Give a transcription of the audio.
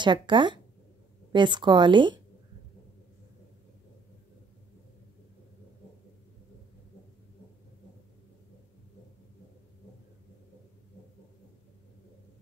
చెక్క వేసుకోవాలి.